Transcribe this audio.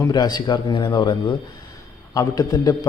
രാശിക്കാർക്ക് എങ്ങനെയാണെന്ന് പറയുന്നത്, അവിട്ടത്തിന്റെ.